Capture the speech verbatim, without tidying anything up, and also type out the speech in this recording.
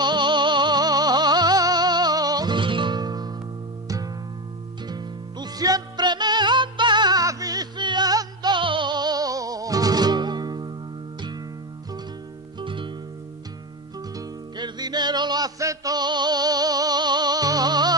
Tú siempre me andas diciendo que el dinero lo hace todo.